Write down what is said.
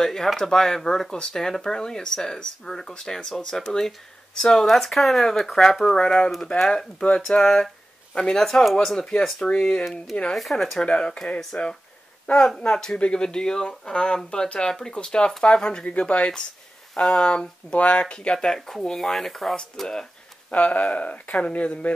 You have to buy a vertical stand, apparently. It says vertical stand sold separately. So that's kind of a crapper right out of the bat. But, I mean, that's how it was on the PS3, and, you know, it kind of turned out okay. So not too big of a deal. But pretty cool stuff. 500 gigabytes. Black. You got that cool line across the, kind of near the middle.